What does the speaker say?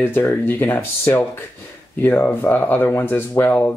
You can have silk, you have other ones as well.